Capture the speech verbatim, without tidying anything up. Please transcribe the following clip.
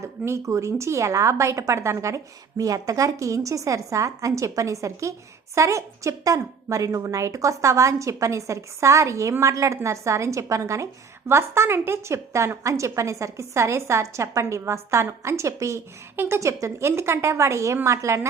నీ గురించి ఎలా బయటపడతాను కానీ మీ అత్తగారికి ఏం చేశారు సార్ అని చెప్పనేసరికి, సరే చెప్తాను, మరి నువ్వు నైట్కి వస్తావా అని చెప్పనేసరికి, సార్ ఏం మాట్లాడుతున్నారు సార్ అని చెప్పాను కానీ వస్తానంటే చెప్తాను అని చెప్పనేసరికి, సరే సార్ చెప్పండి వస్తాను అని చెప్పి ఇంకా చెప్తుంది. ఎందుకంటే వాడు ఏం మాట్లాడినా.